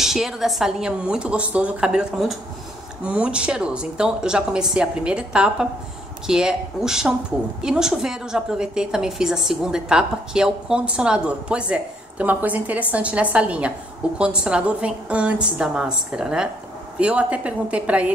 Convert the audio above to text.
O cheiro dessa linha é muito gostoso, o cabelo tá muito, muito cheiroso. Então eu já comecei a primeira etapa, que é o shampoo. E no chuveiro eu já aproveitei e também fiz a segunda etapa, que é o condicionador. Pois é, tem uma coisa interessante nessa linha. O condicionador vem antes da máscara, né? Eu até perguntei pra ele.